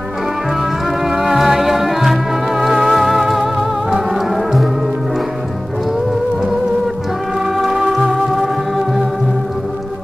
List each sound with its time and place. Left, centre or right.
1.1 s music: centre
7.4 s music: centre